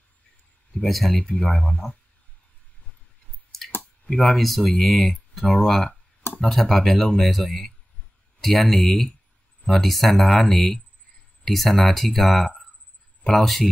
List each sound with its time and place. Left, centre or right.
0.8 s speech: centre
1.1 s speech: left
4.4 s speech: centre
9.8 s speech: centre